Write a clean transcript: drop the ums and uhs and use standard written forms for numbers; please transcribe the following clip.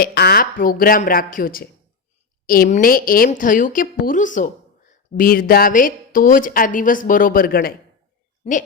આ પ્રોગ્રામ રાખ્યો છે. એમને એમ થયું કે પુરુષો બિરદાવે તો જ આ દિવસ બરોબર ગણાય ને.